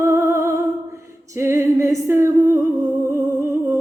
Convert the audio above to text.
Çilmê.